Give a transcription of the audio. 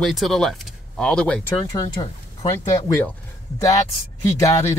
Way to the left, all the way. Turn, turn, turn. Crank that wheel. That's, he got it.